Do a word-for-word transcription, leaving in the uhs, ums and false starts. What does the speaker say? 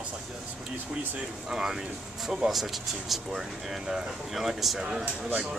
Like this? What do you, what do you say to him? Oh, I mean, football's such a team sport, and uh, you know, like I said, we're, we're like